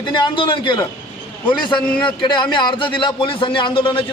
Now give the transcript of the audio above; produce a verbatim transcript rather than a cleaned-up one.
आंदोलन केलं. पोलिसांकडे आम्ही अर्ज दिला, पोलिसांनी आंदोलनाची.